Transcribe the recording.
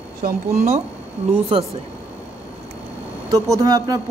সম্পূর্ণ লুজ আছে। তো প্রথমে আপনার